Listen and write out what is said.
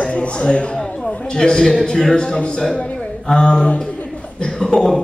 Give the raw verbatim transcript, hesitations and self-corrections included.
It's like, Do you have to get the tutors come to set? Um,